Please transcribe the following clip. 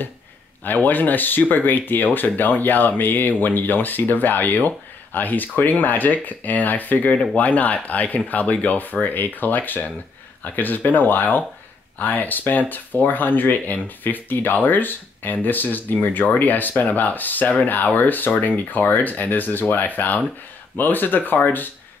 I wasn't a super great deal, so don't yell at me when you don't see the value. He's quitting Magic, and I figured why not? I can probably go for a collection because it's been a while. I spent $450, and this is the majority. I spent about 7 hours sorting the cards, and this is what I found. Most of the cards